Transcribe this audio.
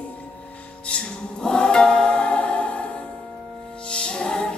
To worship.